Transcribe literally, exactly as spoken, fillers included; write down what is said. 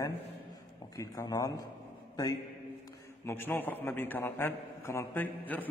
N وكاين canal P. Donc شنو الفرق ما بين canal N و canal P؟ غير.